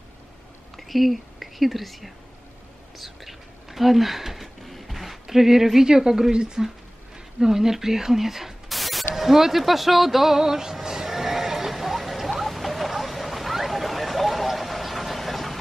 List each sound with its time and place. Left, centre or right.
0.7 s speech: centre
3.0 s whispering: centre
4.6 s a sound: centre
5.9 s a woman's voice: right
7.3 s speech: centre
8.6 s a sound: centre